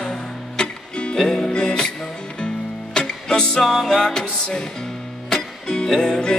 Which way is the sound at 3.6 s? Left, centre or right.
Centre.